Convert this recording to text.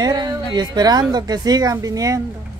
Y esperando que sigan viniendo.